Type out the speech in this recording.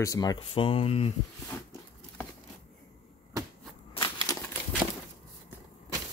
Here's the microphone.